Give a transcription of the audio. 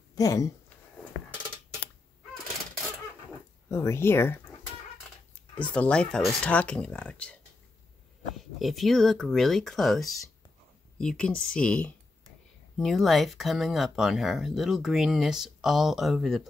Then, over here is the life I was talking about. If you look really close, you can see new life coming up on her, little greenness all over the place.